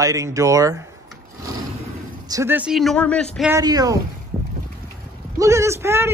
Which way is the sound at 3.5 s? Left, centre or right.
Centre.